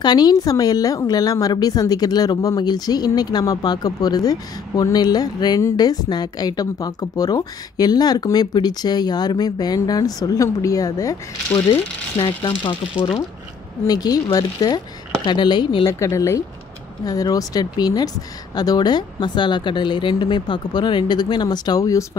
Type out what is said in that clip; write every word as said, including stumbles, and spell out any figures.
கனியின் சமையலில் உங்களெல்லாம் மறுபடியும் சந்திக்கிறதுல ரொம்ப மகிழ்ச்சி. இன்றைக்கி நம்ம பார்க்க போகிறது ஒன்றும் இல்லை, ரெண்டு ஸ்நாக் ஐட்டம் பார்க்க போகிறோம். எல்லாருக்குமே பிடிச்ச, யாருமே வேண்டான்னு சொல்ல முடியாத ஒரு ஸ்நாக் தான் பார்க்க போகிறோம். இன்றைக்கி வறுத்த கடலை, நிலக்கடலை, அது ரோஸ்டட் பீனட்ஸ், அதோட மசாலா கடலை ரெண்டுமே பார்க்க போகிறோம். ரெண்டுத்துக்குமே நம்ம ஸ்டவ் யூஸ்.